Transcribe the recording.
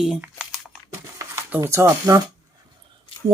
ตัวชอบเนาะ